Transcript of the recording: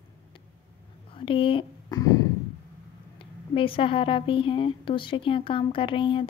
और ये बेसहारा भी हैं, दूसरे के यहाँ काम कर रही हैं।